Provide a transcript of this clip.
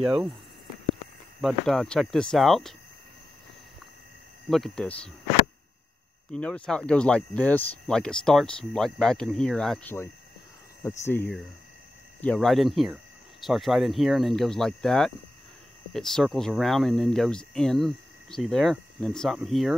But check this out. Look at this. You notice how it goes like this? Like it starts like back in here, actually. Let's see here. Yeah, right in here. Starts right in here and then goes like that. It circles around and then goes in. See there? And then something here.